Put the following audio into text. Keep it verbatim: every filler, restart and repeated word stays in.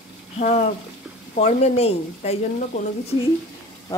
হ্যাঁ, ফর্মে নেই, তাই জন্য কোনো কিছুই।